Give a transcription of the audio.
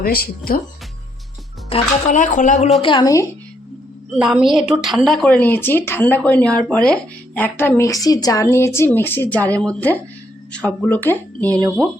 সিদ্ধ। কাঁচা কলা খোলাগুলোকে আমি নামিয়ে একটু ঠান্ডা করে নিয়েছি। ঠান্ডা করে নেওয়ার পরে একটা মিক্সির জার নিয়েছি, মিক্সির জারের মধ্যে সবগুলোকে নিয়ে নেব।